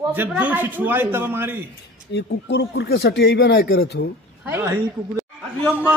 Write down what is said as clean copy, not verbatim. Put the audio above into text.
जब दो छुआई तब हमारी। ये कुकुर उकुर के सटियाइबे नहीं करत हो। नहीं कुकुर। अरे अम्मा।